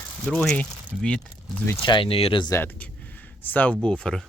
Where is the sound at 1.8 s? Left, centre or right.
Left.